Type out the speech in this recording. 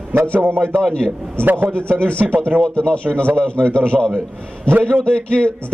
На цьому майдані знаходяться не всі патріоти нашої незалежної держави. Є люди, які